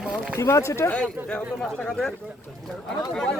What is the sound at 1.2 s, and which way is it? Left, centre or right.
Speech, centre.